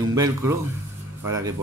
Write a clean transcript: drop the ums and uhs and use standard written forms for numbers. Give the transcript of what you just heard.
Un velcro para que